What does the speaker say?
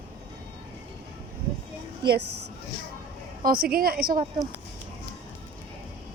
Yes. Oh, sige nga, isukat to.